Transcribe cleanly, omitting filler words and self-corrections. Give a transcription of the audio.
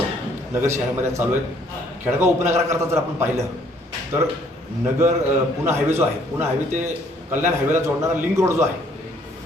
नगर शहरामध्ये चालू आहेत. खेडगाव उपनगराकरता जर आपण पाहिलं तर नगर पुणा हायवे जो आहे, पुणा हायवे ते कल्याण हायवेला जोडणारा लिंक रोड जो आहे.